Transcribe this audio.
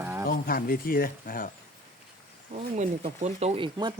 ต้องผ่านเวทีเลยนะครับ โอ้ยมื้อนี้ก็ฝนตกอีกหมด